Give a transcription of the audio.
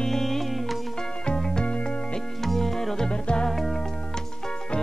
Te quiero de verdad.